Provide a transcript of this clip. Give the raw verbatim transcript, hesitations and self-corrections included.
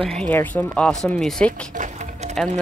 Hear some awesome music. And.